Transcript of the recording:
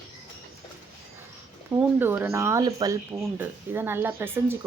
பூண்டு ஒரு 4 பல் பூண்டு, இதை நல்லா பிசைஞ்சு.